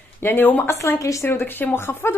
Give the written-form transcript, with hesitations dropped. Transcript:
يعني هما أصلا كيشريو داكشي مخفض.